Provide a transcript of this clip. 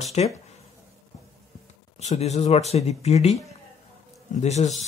Step. So this is what say the PD. This is